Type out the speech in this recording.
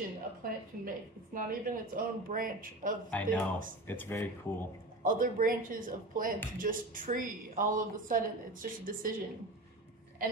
A plant can make. It's not even its own branch of I know. It's very cool. Other branches of plants just tree all of a sudden. It's just a decision.